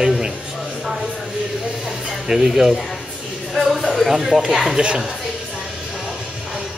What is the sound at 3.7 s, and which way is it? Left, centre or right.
Speech, centre.